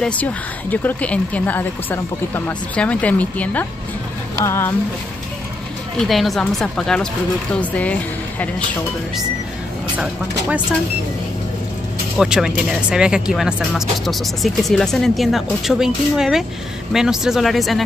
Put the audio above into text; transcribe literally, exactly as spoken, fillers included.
Precio, yo creo que en tienda ha de costar un poquito más, especialmente en mi tienda. Um, y de ahí nos vamos a pagar los productos de Head and Shoulders. Vamos a ver cuánto cuestan. ocho veintinueve. Sabía que aquí van a estar más costosos. Así que si lo hacen en tienda, ocho veintinueve menos tres dólares en.